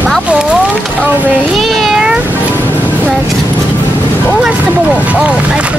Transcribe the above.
Bubble over here. Oh, where's the bubble? Oh, I